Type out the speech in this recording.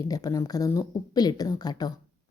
അപ്പോൾ നമുക്കതൊന്ന് ഉപ്പിലിട്ട് നോക്കാം കേട്ടോ.